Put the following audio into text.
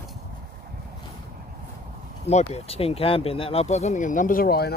Might be a tin can bin that, love, but I don't think the numbers are high enough.